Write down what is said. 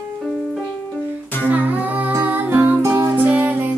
חלומות של.